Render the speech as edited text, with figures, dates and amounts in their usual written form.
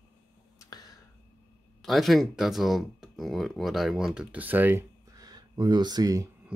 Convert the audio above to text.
I think that's all what I wanted to say. We will see.